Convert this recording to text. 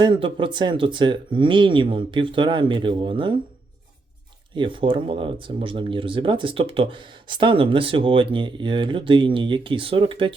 До проценту це мінімум 1,5 мільйона. Є формула, це можна в ній розібратись. Тобто, станом на сьогодні людині, якій 45